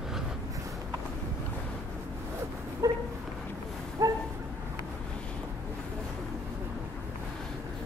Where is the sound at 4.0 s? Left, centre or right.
Right.